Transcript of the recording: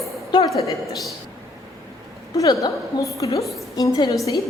4 adettir. Burada musculus interossei.